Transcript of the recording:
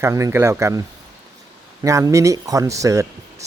ครั้งหนึ่งก็แล้วกัน งานมินิคอนเสิร์ต